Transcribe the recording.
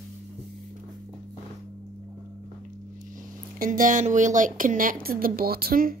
And then we like connect the bottom.